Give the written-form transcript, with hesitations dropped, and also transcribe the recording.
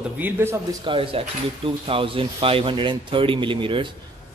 The wheelbase of this car is actually 2,530 millimeters.